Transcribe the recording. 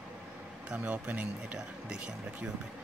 তো আমি ওপেনিং এটা দেখি আমরা কীভাবে।